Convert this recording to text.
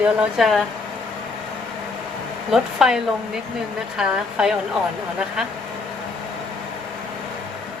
ดี๋ยวเราจะ ลดไฟลงนิดนึงนะคะ ไฟอ่อนๆเอานะคะ